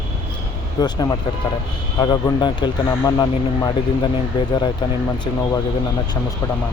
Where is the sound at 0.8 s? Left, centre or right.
Centre.